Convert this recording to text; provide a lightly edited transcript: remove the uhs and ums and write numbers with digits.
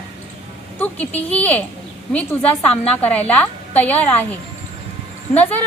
तू कितीही ये, मी तुझा सामना करायला तयार आहे. नजर.